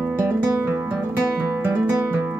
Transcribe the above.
(no speech)